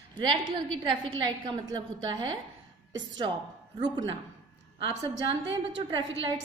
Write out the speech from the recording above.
Red colour की traffic light का मतलब होता है स्टॉप, रुकना। आप सब जानते हैं बच्चों ट्रैफिक लाइट।